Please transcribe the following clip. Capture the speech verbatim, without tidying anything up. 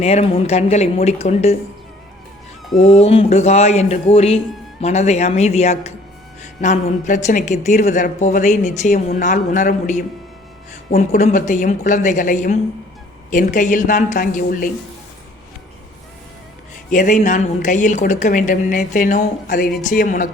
நேரம் உன் கண்களை மூடிக்கொண்டு ஓம் முருகா என்று கூறி மனதை அமைதியாக்கு. நான் உன் பிரச்சனைக்கு தீர்வு தரப்போவதை நிச்சயம் உன்னால் உணர முடியும். உன் குடும்பத்தையும் குழந்தைகளையும் என் கையில் தான் தாங்கி உள்ளேன். எதை நான் உன் கையில் கொடுக்க வேண்டும் நினைத்தேனோ அதை நிச்சயம் உனக்கு.